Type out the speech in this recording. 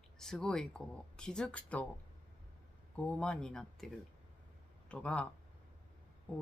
すごいこう気づくと傲慢になってることが多